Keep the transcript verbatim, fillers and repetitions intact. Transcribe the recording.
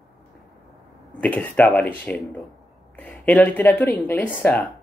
De que estaba leyendo. En la literatura inglesa.